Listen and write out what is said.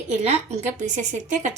ఇలా ఇంకా పీసెస్ అయితే కట్.